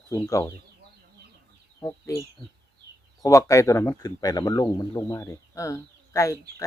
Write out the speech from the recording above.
609 ดิ หกดิ เพราะว่าไก่ตัวนั้นมันขึ้นไปแล้วมันลงมาดิ เออ ไก่